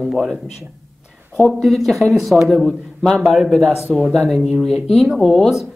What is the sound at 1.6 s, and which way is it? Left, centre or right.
Speech, centre.